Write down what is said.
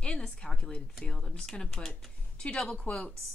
In this calculated field, I'm just going to put two double quotes.